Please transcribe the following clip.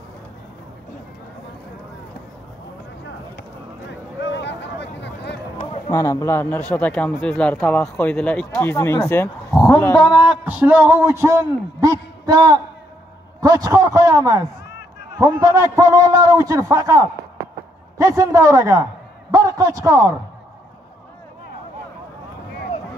Mana bularni Rishod akamiz o'zlari tavaq qo'ydilar, 200 ming so'm. Xumdonak qishlog'i uchun bitta qo'chqor qo'yamiz. Xumdonak polvonlari uchun faqat. Kesin davraga bir qo'chqor.